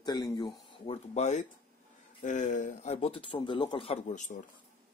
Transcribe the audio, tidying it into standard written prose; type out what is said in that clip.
Telling you where to buy it. I bought it from the local hardware store.